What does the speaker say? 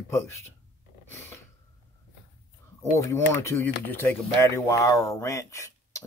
Post. Or if you wanted to, you could just take a battery wire or a wrench.